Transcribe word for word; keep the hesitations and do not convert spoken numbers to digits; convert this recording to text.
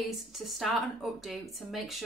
To start an updo to make sure.